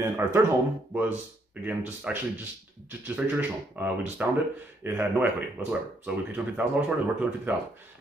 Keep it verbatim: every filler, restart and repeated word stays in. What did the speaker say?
And our third home was, again, just actually just, just, just very traditional. Uh, we just found it. It had no equity whatsoever. So we paid two hundred fifty thousand dollars for it. It was worth two hundred fifty thousand dollars.